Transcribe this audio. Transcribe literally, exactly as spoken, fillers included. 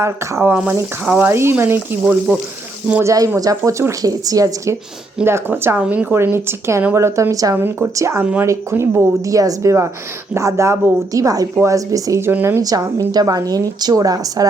আর খাওয়া মানে খাওয়াই মানে কি বলবো, মজাই মজা, প্রচুর খেয়েছি আজকে। দেখো চাউমিন করে নিচ্ছি, কেন বলো তো আমি চাউমিন করছি? আমার এক্ষুনি বৌদি আসবে বা দাদা বৌদি ভাইপো আসবে, সেই জন্য আমি চাউমিনটা বানিয়ে নিচ্ছি ওরা আসার।